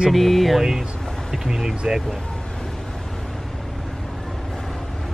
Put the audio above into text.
Some of the employees, the community, exactly.